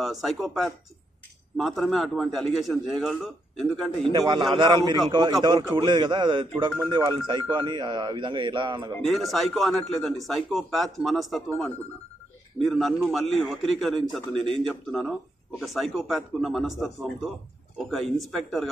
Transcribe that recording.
Psychopath మాత్రమే అటువంటి allegation చేయగలడు. ఎందుకంటే అంటే వాళ్ళ ఆధారాలు మీరు ఇంకా ఇంతవరకు చూడలేదు కదా, చూడకముందే వాళ్ళని సైకో అని ఆ విధంగా ఎలా అనగలరు? నేను సైకో అనట్లేదండి, సైకోపాత్ మనస్తత్వం అంటున్నా. మీరు నన్ను మళ్ళీ వక్రీకరించద్దు. నేను ఏం చెప్తున్నానో, ఒక సైకోపాత్ కున్న మనస్తత్వంతో ఒక ఇన్స్పెక్టర్.